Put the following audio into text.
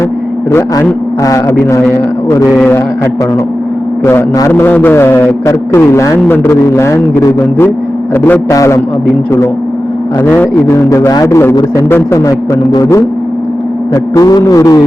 An அப்படின்னு ஒரு add பண்ணணும். இப்போ நார்மலாக இந்த கற்கிறது, லேர்ன் பண்ணுறது, லேர்ன்ங்கிறதுக்கு வந்து அரபில் டாலம் அப்படின்னு சொல்லுவோம். அதை இது இந்த வேர்டில் ஒரு சென்டென்ஸாக மேக் பண்ணும்போது இந்த டூன்னு ஒரு